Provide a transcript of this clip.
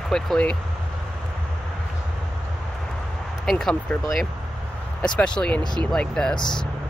Quickly and comfortably, especially in heat like this.